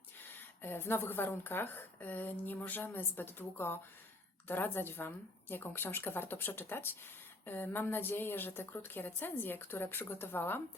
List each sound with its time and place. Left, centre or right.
0.6 s a woman's voice: left